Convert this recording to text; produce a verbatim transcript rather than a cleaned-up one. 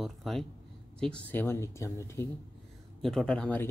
Five six seven लिख दिया हमने, ठीक है। ये टोटल हमारी।